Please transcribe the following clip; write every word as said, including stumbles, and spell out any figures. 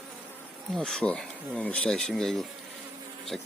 Ну що, ми всією сім'єю.